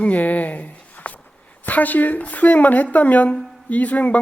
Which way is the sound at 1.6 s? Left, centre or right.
Left.